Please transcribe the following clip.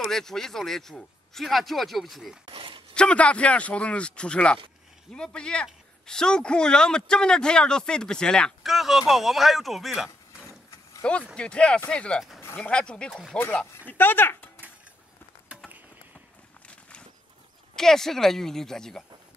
早来出，一早来出，谁还叫叫不起来？这么大太阳烧都能出去了，你们不信？受苦人们这么点太阳都晒得不行了，更何况我们还有准备了，都是顶太阳晒着了，你们还准备空调着了？你等等，干什个了？玉米这几个。